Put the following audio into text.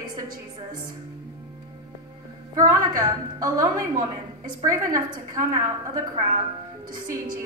Face of Jesus. Veronica, a lonely woman, is brave enough to come out of the crowd to see Jesus.